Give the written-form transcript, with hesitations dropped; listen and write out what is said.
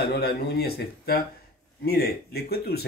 Nora Núñez está... Mire, le cuento un